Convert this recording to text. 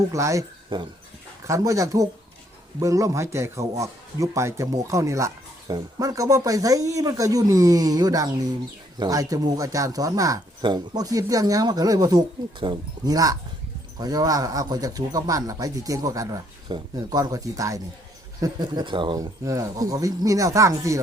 ทุกข์หลาย ครับ คันบ่อยากทุกข์เบิ่งลมหายใจเข้าออกอยู่ปลายจมูกเข้านี่ละ ครับ มันก็บ่ไปไสมันก็อยู่นี่อยู่ดังนี่ ครับ ปลายจมูกอาจารย์สอนมา ครับ บ่คิดเรื่องหยังมันก็เลยบ่ทุกข์ ครับ นี่ละข่อยจะว่าเอาข่อยจากสู้กับมันล่ะไปสิเก่งกว่ากันว่ะ ครับ เออก่อนข่อยสิตายนี่ ครับผม เออก็มีแนวทางที่